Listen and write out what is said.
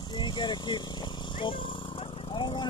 You ain't gotta keep. I don't want.